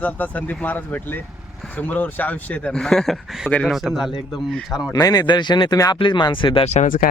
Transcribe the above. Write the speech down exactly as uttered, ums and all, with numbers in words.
आता संदीप महाराज भेटले, शंभर वर्ष आयुष्य आहे त्यांना. वगैरे नव्हतं. दर्शन झाले, एकदम छान वाटलं. नाही नाही दर्शन नाही, तुम्ही आपलीच माणसं आहे, दर्शनाचं काय.